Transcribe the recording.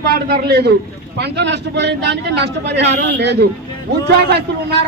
ధర లేదు, పంట నష్టపోయిన దానికి నష్టపరిహారం లేదు, ఉద్యోగస్తులు ఉన్నారు.